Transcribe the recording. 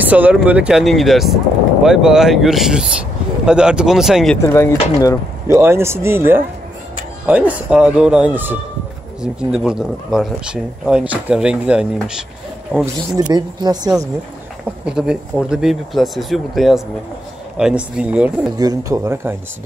Salarım böyle kendin gidersin. Bay bay, görüşürüz. Hadi artık onu sen getir, ben getirmiyorum. Yo, aynısı değil ya. Aynısı. Aa doğru, aynısı. Bizimkinde burada var şey. Aynı şekilde rengi de aynıymış. Ama bizimkinde Baby Plus yazmıyor. Bak burada orada Baby Plus yazıyor, burada yazmıyor. Aynısı değil, gördün mü? Görüntü olarak aynısı.